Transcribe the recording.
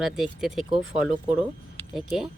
দেখতে থেকো, ফলো করো একে।